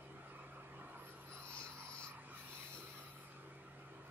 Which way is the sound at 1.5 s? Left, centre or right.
Left.